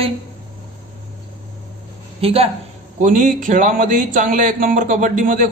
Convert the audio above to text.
ठीक आहे. कोणी खेळामध्येही चांगलं एक नंबर कबड्डीमध्ये.